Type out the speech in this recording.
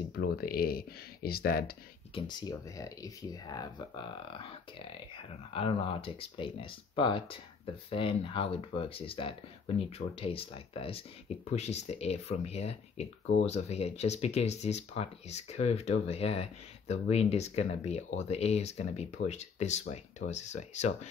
Blow the air is that you can see over here, if you have okay, I don't know how to explain this, but the fan, how it works is that when it rotates like this, it pushes the air from here, it goes over here. Just because this part is curved over here, the wind is gonna be, or the air is gonna be pushed this way, towards this way. So